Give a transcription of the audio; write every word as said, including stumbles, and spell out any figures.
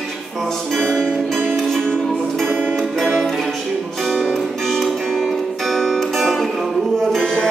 Te faço um filme de outra vida, vou te mostrar um sol. Sobe na lua deserta.